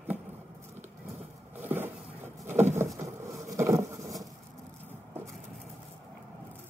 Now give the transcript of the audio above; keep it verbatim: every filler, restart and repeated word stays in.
(no speech)